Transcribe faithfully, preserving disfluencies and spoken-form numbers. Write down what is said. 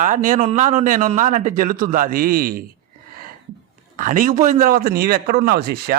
నేనున్నాను నేనున్నానంటే చెల్లుతుందా అది? అణిగిపోయిన తర్వాత నీవెక్కడున్నావు శిష్య?